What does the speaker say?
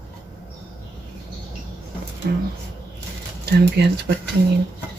Dan biar cepat dingin.